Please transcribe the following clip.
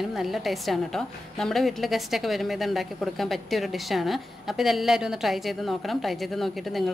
നല്ല ടേസ്റ്റാണ് കേട്ടോ. നമ്മുടെ വീട്ടിൽ ഗസ്റ്റൊക്കെ വരുമ്പോൾ ഇത് ഉണ്ടാക്കി കൊടുക്കാൻ പറ്റിയൊരു ഡിഷാണ്. അപ്പോൾ ഇതെല്ലാവരും ഒന്ന് ട്രൈ ചെയ്ത് നോക്കണം. ട്രൈ ചെയ്ത് നോക്കിയിട്ട് നിങ്ങൾ